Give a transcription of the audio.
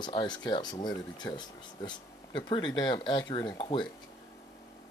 IceCap salinity testers. They're pretty damn accurate and quick.